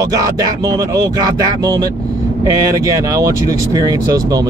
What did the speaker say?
God, that moment. Oh, God, that moment. And again, I want you to experience those moments.